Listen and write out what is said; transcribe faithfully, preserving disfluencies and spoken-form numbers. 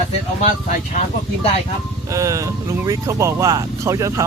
เสร็จเอามาใส่ชามก็กินได้ครับ เออ ลุงวิกเขาบอกว่าเขาจะท